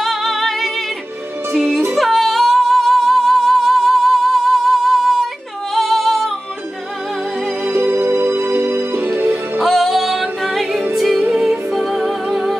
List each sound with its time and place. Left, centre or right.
0.0 s music: centre
2.0 s music: centre
5.8 s singing: centre
7.7 s music: right
9.6 s music: centre
11.2 s music: centre
11.7 s music: centre